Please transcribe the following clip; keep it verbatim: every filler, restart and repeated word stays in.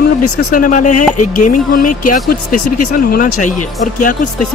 हम लोग डिस्कस करने वाले हैं एक गेमिंग फोन में क्या कुछ स्पेसिफिकेशन होना चाहिए और क्या कुछ।